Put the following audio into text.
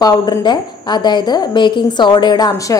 പൗഡറിന്റെ, അതായത് ബേക്കിംഗ് സോഡയുടെ അംശം.